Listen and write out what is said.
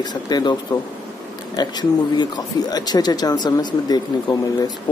देख सकते हैं दोस्तों, एक्शन मूवी के काफ़ी अच्छे अच्छे चांस हमें इसमें देखने को मिल रहे हैं।